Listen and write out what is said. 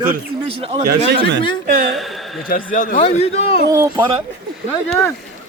425 lira alabilir. Gerçek mi? Geçersiz yazmıyor. Lan Yiğido. Oo para. Gel gel.